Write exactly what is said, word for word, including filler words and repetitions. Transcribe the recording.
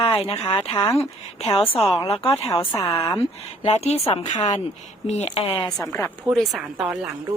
นะคะ ทั้งแถว สอง แล้วก็แถว สาม และที่สำคัญมีแอร์สำหรับผู้โดยสารตอนหลังด้วย